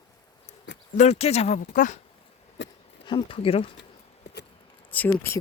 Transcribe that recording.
넓게 잡아볼까? 한 포기로. 지금 비.